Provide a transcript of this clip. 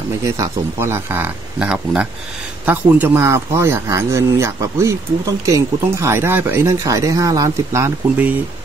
ไม่ใช่สะสมเพราะราคานะครับผมนะ ถ้าคุณจะมาเพราะอยากหาเงินอยากแบบเฮ้ยกูต้องเก่งกูต้องขายได้แบบไอ้นั่นขายได้5 ล้าน10 ล้านคุณไป